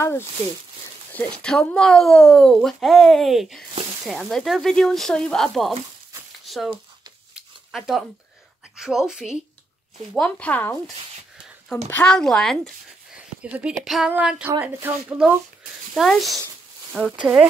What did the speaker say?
Father's Day. So it's tomorrow. Hey! Okay, I'm going to do a video and show you what I bought him. So, I got him a trophy for £1 from Poundland. If I beat the Poundland, comment in the comments below, guys. Okay.